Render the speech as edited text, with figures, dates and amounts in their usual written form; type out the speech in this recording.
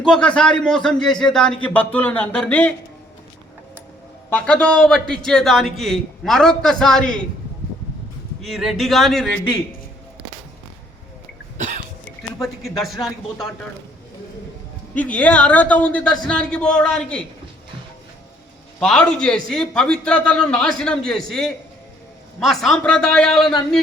ఇంకొకసారి మోసం చేసేదానికి భక్తులను అందరినీ పక్కదో పట్టించేదానికి మరొక్కసారి ఈ రెడ్డి గాని రెడ్డి తిరుపతికి దర్శనానికి పోతా అంటాడు. నీకు ఏ అర్హత ఉంది దర్శనానికి పోవడానికి? పాడు చేసి పవిత్రతను నాశనం చేసి మా సాంప్రదాయాలను అన్ని.